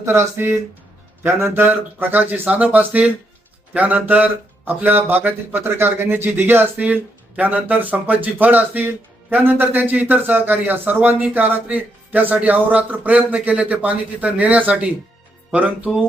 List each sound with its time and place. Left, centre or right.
0.0 s speech: right
1.5 s a man's voice: right